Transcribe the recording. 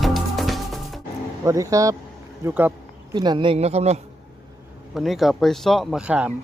สวัสดีครับ อยู่กับปี้หนานเน่งนะครับเนาะ วันนี้ก็ไปเซาะมะขาม